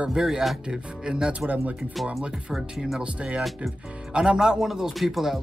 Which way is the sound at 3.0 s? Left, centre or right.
Right.